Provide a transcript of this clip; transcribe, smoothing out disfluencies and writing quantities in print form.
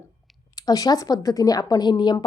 अशाच पद्धतीने आपण हे नियम.